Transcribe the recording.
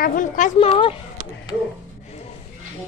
Gravando quase uma hora.